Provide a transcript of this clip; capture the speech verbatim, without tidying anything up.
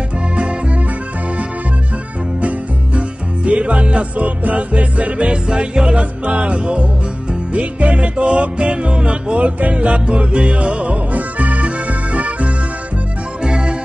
Sirvan las otras de cerveza, yo las pago, y que me toquen una polca en el acordeón.